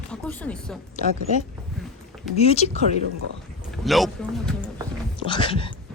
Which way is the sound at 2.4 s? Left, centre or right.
Centre.